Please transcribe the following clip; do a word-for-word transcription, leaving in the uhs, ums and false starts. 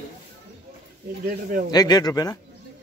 एक डेढ़ रुपये। एक डेढ़ रुपये ना?